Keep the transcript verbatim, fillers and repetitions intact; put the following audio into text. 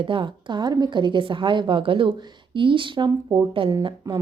ಕಾರ್ಮಿಕರಿಗೆ ಸಹಾಯವಾಗಲು ಇ ಶ್ರಮ್ ಪೋರ್ಟಲ್ನ.